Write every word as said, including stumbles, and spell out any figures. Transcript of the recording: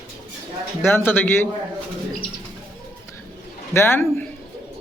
দেন তো দেখি, দেন।